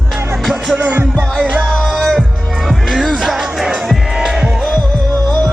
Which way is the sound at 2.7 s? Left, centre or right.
Centre.